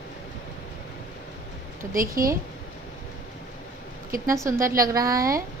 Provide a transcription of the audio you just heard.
तो देखिए कितना सुंदर लग रहा है।